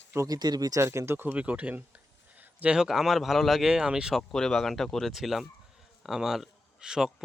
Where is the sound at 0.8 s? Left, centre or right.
Right.